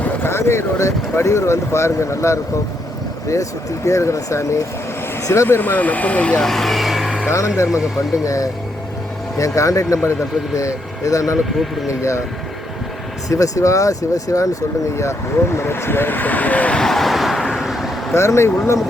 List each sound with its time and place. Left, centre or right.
0.3 s speech: left
3.8 s speech: left; by 6.5 s centre
6.5 s vehicle: centre
7.3 s speech: left
13.2 s speech: left
14.9 s speech: left; by 16.8 s centre
16.8 s vehicle: centre
17.5 s a sound: centre
18.1 s speech: left